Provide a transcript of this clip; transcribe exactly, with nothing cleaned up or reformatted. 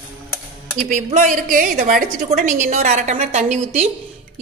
இப்போ இவ்வளோ இருக்குது. இதை வடிச்சிட்டு கூட நீங்கள் இன்னொரு அரை டம்ளர் தண்ணி ஊற்றி.